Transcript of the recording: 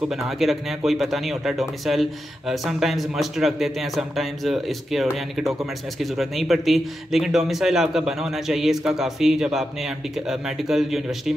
बना के रखना है, कोई पता नहीं होता। Domicile sometimes must रख देते हैं, समटाइम्स इसके यानी कि डॉक्यूमेंट्स में इसकी ज़रूरत नहीं पड़ती, लेकिन डोमिसाइल आपका बना होना चाहिए इसका काफ़ी। जब आपने मेडिकल यूनिवर्सिटी।